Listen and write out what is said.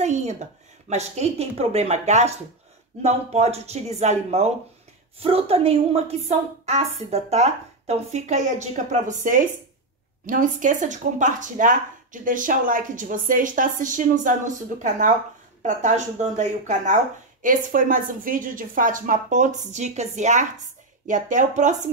Ainda. Mas quem tem problema gastro não pode utilizar limão, fruta nenhuma que são ácida, tá? Então fica aí a dica pra vocês. Não esqueça de compartilhar, de deixar o like de vocês, tá assistindo os anúncios do canal para tá ajudando aí o canal. Esse foi mais um vídeo de Fátima Pontes, Dicas e Artes. E até o próximo.